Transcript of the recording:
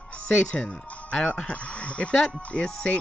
Seitan. I don't. If that is Satan.